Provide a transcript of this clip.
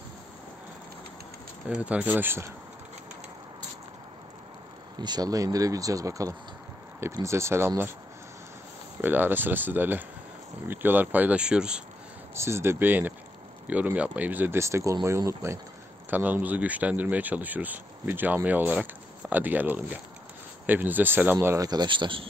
Evet arkadaşlar. İnşallah indirebileceğiz bakalım. Hepinize selamlar. Böyle ara sıra sizlerle videolar paylaşıyoruz. Siz de beğenip yorum yapmayı, bize destek olmayı unutmayın. Kanalımızı güçlendirmeye çalışıyoruz bir camia olarak. Hadi gel oğlum gel. Hepinize selamlar arkadaşlar.